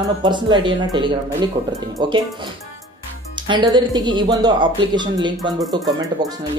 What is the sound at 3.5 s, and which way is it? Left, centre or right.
Speech, centre.